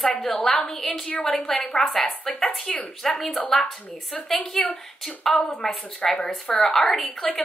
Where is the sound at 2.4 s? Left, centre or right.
Centre.